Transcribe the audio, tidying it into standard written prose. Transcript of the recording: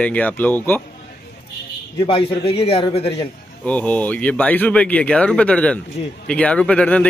देंगे आप लोगों को। जी 22 रुपए की, 11 रुपए दर्जन। ओहो, ये 22 रुपए की है, 11 रुपए दर्जन। जी। ये 11 रुपए दर्जन।